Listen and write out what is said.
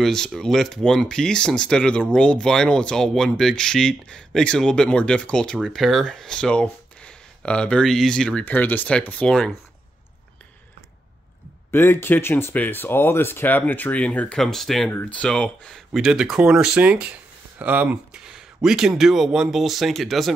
Is lift one piece instead of the rolled vinyl. It's all one big sheet. Makes it a little bit more difficult to repair. So very easy to repair this type of flooring. Big kitchen space. All this cabinetry in here comes standard. So we did the corner sink. We can do a one bowl sink. It doesn't